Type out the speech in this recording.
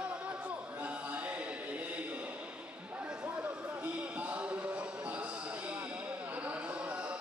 Rafael Pereiro y Paulo Passanini, a la ronda.